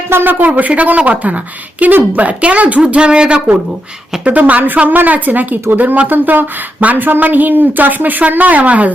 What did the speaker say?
আমরা করবো, সেটা কোনো কথা না, কিন্তু কেন ঝুট ঝামেলাটা করবো? একটা তো মান সম্মান আছে নাকি? তোদের মতন তো মান সম্মানহীন চশমেশ্বর নয় আমার।